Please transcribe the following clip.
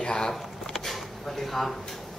ครับ สวัสดีครับ